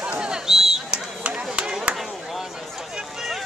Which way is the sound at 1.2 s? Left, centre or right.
Right.